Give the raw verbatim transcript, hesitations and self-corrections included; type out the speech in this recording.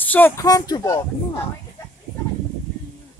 So comfortable. Come on.